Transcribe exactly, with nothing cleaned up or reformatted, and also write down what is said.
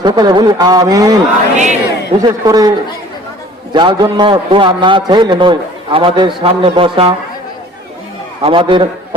সকলে বলি আমিন। বিশেষ করে যার জন্য দোয়া না চাইলে নয়, আমাদের সামনে বসা আমাদের।